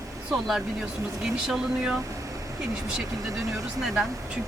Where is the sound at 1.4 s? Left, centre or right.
Centre.